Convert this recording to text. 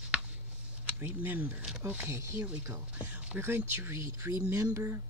Remember. Okay, here we go. We're going to read Remember.